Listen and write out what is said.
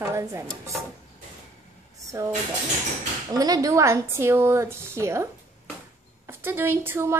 Colors I'm using. So then I'm gonna do until here. After doing two more